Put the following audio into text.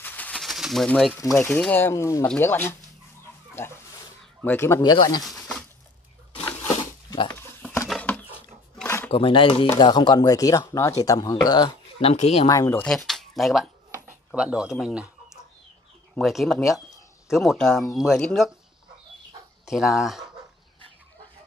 10 kg mật mía các bạn nhé. Đây. 10 kg mật mía các bạn nhé. Đây. Của mình đây thì giờ không còn 10 kg đâu, nó chỉ tầm khoảng cỡ 5 kg, ngày mai mình đổ thêm. Đây các bạn. Các bạn đổ cho mình này. 10 kg mật mía. Cứ 10 lít nước thì là.